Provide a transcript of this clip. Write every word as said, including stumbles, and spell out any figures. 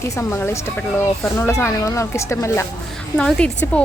ഈ സംഭവങ്ങൾ ഇഷ്ടപ്പെട്ടുള്ളൂ. ഓഫറിനുള്ള സാധനങ്ങളൊന്നും നമുക്ക് ഇഷ്ടമല്ല. നമ്മൾ തിരിച്ച്.